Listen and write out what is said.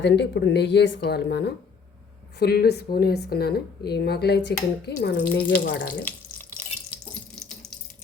అదండి, ఇప్పుడు నెయ్యి వేసుకోవాలి మనం. ఫుల్ స్పూన్ వేసుకున్నాను. ఈ మొగలై చికెన్కి మనం నెయ్యి వాడాలి.